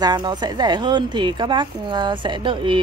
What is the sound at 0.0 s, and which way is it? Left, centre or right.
Speech, centre.